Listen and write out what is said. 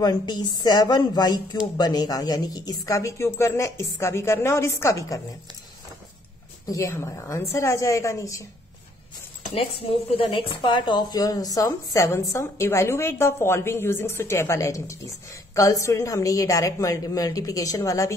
27y cube बनेगा, यानी कि इसका भी क्यूब करना है, इसका भी करना है और इसका भी करना है। ये हमारा आंसर आ जाएगा नीचे। Next move to the next part of your sum, seven sum. Evaluate the following using suitable identities. कल स्टूडेंट हमने ये डायरेक्ट मल्टीप्लिकेशन वाला भी।